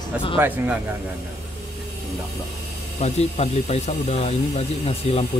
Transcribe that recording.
Surprise, enggak. Pak Haji, Fadly Faisal udah ini Pak Haji ngasih lampu.